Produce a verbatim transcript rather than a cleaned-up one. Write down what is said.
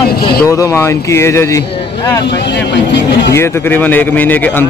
दो दो माह इनकी एज है जी। ये तकरीबन एक महीने के अंदर।